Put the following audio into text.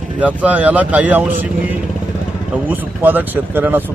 याला काही अंशी मी ऊस उत्पादक शेतकऱ्यांना.